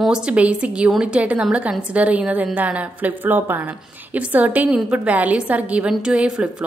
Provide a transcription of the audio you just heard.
Most basic unit ആയിട്ട് നമ്മൾ consider ചെയ്യുന്നത് എന്താണ്? ഫ്ലിപ്പ് ഫ്ലോപ്പ് ആണ്. If certain input values are given to a flip flop.